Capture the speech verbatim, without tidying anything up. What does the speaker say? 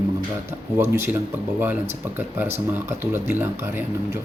Mga bata. Huwag niyo silang pagbawalan sapagkat para sa mga katulad nila ang kaharian ng Diyos.